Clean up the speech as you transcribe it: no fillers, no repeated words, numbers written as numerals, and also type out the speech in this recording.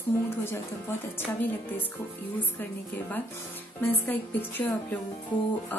Smooth हो जाता है, बहुत अच्छा भी लगता है इसको यूज़ करने के बाद। मैं इसका एक पिक्चर आप लोगों को